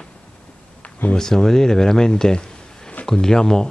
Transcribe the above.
Come possiamo vedere, veramente continuiamo.